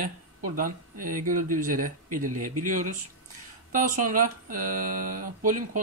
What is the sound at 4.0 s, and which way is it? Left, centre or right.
Speech, right.